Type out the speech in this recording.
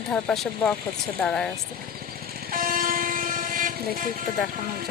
ধার পাশে বক হচ্ছে দাঁড়ায় আছে, দেখি একটু দেখানো।